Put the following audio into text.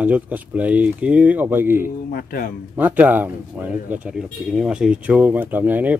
Lanjut ke sebelah iki apa iki? Itu madam. Madam. Wah, ini 3 jari lebih, ini masih hijau madamnya ini.